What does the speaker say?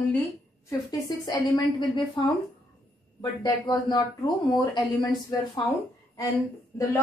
Only 56 element will be found, but that was not true. More elements were found, and the law.